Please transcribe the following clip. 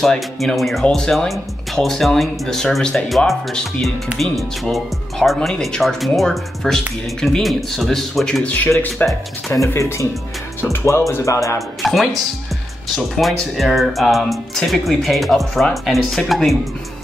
Like, you know, when you're wholesaling, the service that you offer is speed and convenience. Well, hard money, they charge more for speed and convenience. So this is what you should expect, it's 10 to 15. So 12 is about average. Points. So points are typically paid up front, and it's typically